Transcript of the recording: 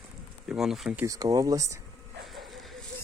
Івано-Франківська область.